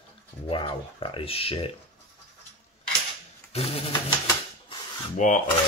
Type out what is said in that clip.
Wow, that is shit. What a